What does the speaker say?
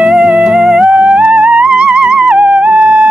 (no speech)